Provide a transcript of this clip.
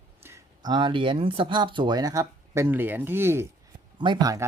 เหรียญสภาพสวยนะครับ เป็นเหรียญที่ ไม่ผ่านการ